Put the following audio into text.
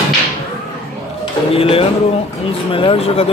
E Leandro, um dos melhores jogadores.